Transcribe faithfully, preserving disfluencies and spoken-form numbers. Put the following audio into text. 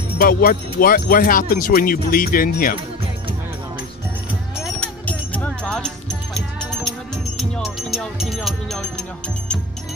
But what what what happens when you believe in him? 没办法，就白痴东东，他就是硬要硬要硬要硬要硬要。